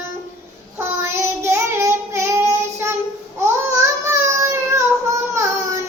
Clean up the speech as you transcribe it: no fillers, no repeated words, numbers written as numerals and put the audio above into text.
হয়ে গেলে পেরেশান ও আমার রহমান।